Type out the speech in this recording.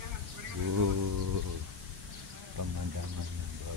Pemandangan yang